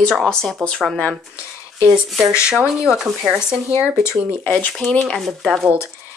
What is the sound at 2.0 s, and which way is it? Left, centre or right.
Speech, centre.